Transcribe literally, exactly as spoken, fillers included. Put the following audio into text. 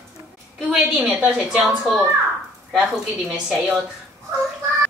给碗里面倒些酱醋，然后给里面先舀汤。